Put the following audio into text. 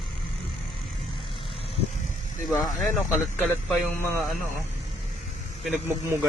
Diba? Ayan oh, kalat-kalat pa yung mga ano oh. Pinagmugmugan.